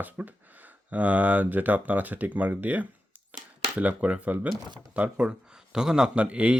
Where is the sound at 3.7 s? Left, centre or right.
Right.